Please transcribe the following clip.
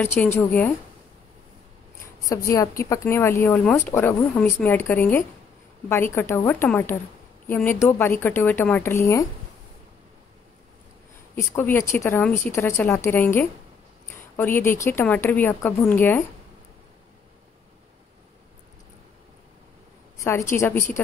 Change हो गया है, सब्ज़ी आपकी पकने वाली है ऑलमोस्ट। और अब हम इसमें ऐड करेंगे बारीक कटा हुआ टमाटर। ये हमने 2 बारीक कटे हुए टमाटर लिए हैं। इसको भी अच्छी तरह हम इसी तरह चलाते रहेंगे। और ये देखिए टमाटर भी आपका भुन गया है। सारी चीज़ आप इसी तरह।